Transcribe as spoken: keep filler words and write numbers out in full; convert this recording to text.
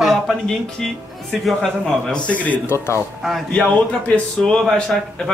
Falar pra ninguém que você viu a casa nova, é um segredo. Total. Ah, e a outra pessoa vai achar, vai